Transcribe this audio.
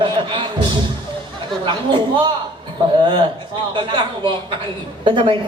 กระดูกหลังหูพ่อ เออ พ่อก็ ตั้งบอกกัน แล้วทำไม